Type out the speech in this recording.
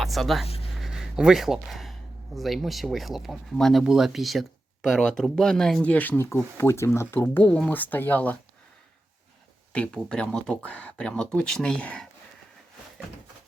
Да? Вихлоп. Займуся вихлопом. У мене була 51 труба на НДшнику, потім на турбовому стояла. Типу прямоток, прямоточний.